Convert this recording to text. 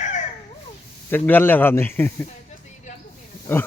จักเดือนแล้วครับนี่